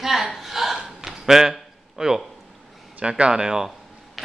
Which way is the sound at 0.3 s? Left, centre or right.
Centre.